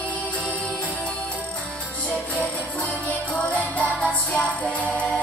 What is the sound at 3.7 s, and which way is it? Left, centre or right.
Music, left.